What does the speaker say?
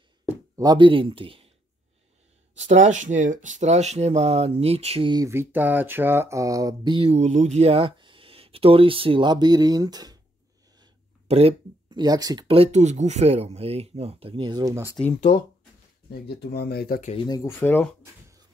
Labyrinty. Strašne, strašne ma ničí, vytáča a bijú ľudia, ktorí si labyrint jak si pletú s guferom, hej. No, tak nie zrovna s týmto. Niekde tu máme aj také iné gufero.